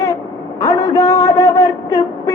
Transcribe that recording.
அணுகாதவர்க்கு.